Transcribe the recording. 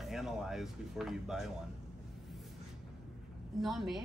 Analyze before you buy one? Non, mais.